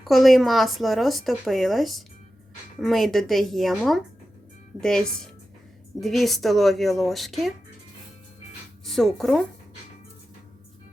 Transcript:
Коли масло розтопилось, ми додаємо десь 2 столові ложки цукру.